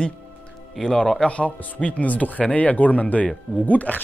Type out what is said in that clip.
إلى رائحة sweetness دخانيه جورمانديه. وجود.